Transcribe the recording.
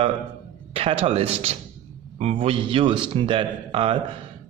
Catalysts we used that are